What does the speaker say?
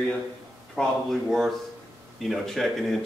Probably worth, you know, checking into.